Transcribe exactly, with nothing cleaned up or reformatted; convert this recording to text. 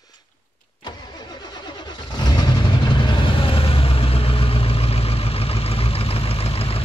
(no speech)